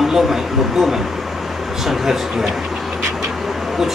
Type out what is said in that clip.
मामलों में, मुद्दों में संघर्ष किया है। कुछ।